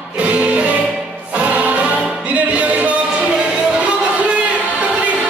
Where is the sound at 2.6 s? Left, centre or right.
Right.